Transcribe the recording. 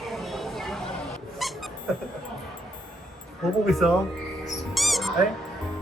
뭐 보고 있어? 에?